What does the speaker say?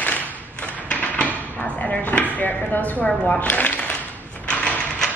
Past energy, Spirit, for those who are watching.